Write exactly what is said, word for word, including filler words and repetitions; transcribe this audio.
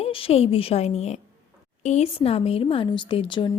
সেই বিষয় নিয়ে। এস নামের মানুষদের জন্য।